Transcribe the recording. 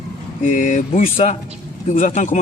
Buysa bir uzaktan kumanda.